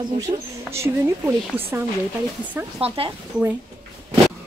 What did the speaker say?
Bonjour, je suis venue pour les coussins. Vous n'avez pas les coussins? Panthère? Ouais.